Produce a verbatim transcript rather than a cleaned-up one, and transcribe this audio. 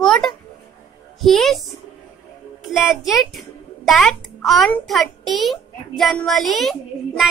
His tragic death on thirty January.